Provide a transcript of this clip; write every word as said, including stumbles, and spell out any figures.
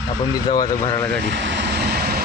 आपण बी जाऊ आता भरायला गाडी.